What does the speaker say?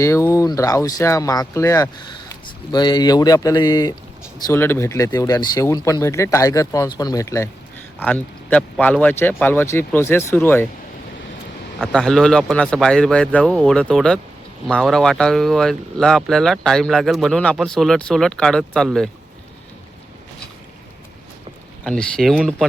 शेवून, रावश्या, माकल्या एवढे आपल्याला हे सोलट भेटले तेवढे. आणि शेवून पण भेटले, टायगर प्रॉन्स पण भेटलाय. आणि त्या पालवाची प्रोसेस सुरू आहे. आता हळूहळू आपण असं बाहेर बाहेर जाऊ ओढत ओढत. मावरा वाटायला आपल्याला टाईम लागेल, म्हणून आपण सोलट सोलट काढत चाललोय. आणि शेवून पण.